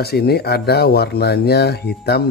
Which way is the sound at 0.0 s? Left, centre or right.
Left.